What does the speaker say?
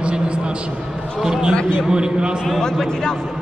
Старший. Корнеев Григорий, красный. Он потерялся.